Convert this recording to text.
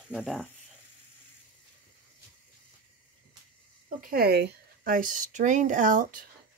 My bath. Okay, I strained out.